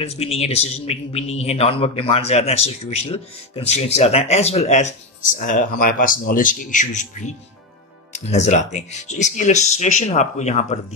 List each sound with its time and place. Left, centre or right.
0.0 s a man's voice: left